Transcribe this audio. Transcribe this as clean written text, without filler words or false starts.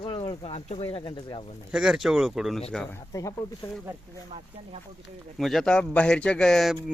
आमच्या बैलाखंडच गाव नाही. हे घरच्या ओळखकडूनच गाव आहे. आता ह्या पावटी सगळे घरचे आहे, मागच्या आणि ह्या पावटी सगळे घरचे. म्हणजे आता बाहेरच्या गाय.